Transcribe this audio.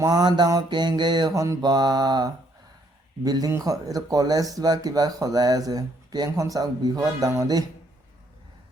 ইমান ডাঙৰ ক্ৰেন গাড়ী এখন বা। বিল্ডিং খন এইটো কলেজ বা কিবা সজাই আছে। ক্ৰেনখন চাওক, বৃহৎ ডাঙৰ দেই।